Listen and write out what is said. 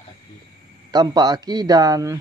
Tanpa aki dan.